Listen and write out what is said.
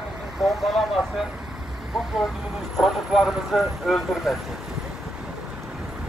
Bombalamasın, bu gördüğünüz çocuklarımızı öldürmesin.